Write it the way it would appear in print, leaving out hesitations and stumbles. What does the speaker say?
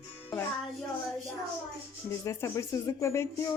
Biz de sabırsızlıkla bekliyoruz.